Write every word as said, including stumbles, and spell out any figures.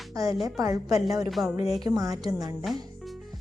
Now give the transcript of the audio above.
അതിലെ പൾപ്പെല്ലാം ഒരു ബൗളിലേക്ക് മാറ്റുന്നുണ്ട്.